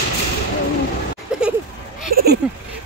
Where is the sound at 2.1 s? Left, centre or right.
Right.